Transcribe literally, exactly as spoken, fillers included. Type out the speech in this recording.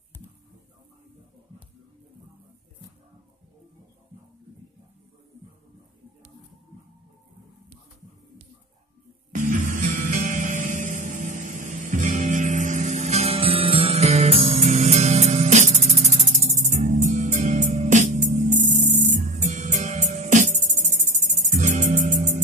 (no speech)